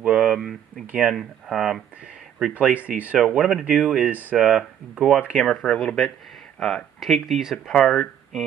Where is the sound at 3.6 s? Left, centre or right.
Right.